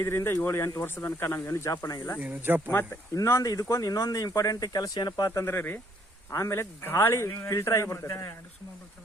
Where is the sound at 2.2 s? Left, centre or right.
Right.